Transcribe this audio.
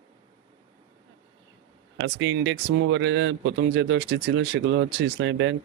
আজকে ইন্ডেক্স মুভারে প্রথম যে 10টি ছিল সেগুলো হচ্ছে ইসলামী ব্যাংক।